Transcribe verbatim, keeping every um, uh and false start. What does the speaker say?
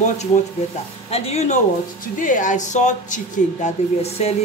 Much, much better. And do you know what? Today I saw chicken that they were selling.